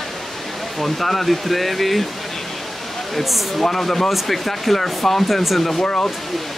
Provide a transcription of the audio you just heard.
Fontana di Trevi. It's one of the most spectacular fountains in the world.